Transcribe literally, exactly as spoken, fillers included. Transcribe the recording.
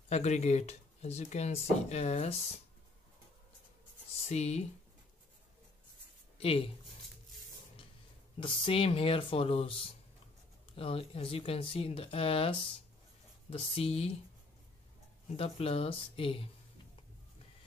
Aggregate. As you can see, S, C, A. The same here follows. Uh, as you can see in the S, the C, the plus A.